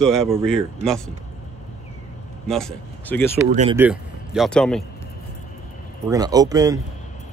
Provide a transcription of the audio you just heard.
Still have over here? Nothing. Nothing. So guess what we're gonna do? Y'all tell me. We're gonna open.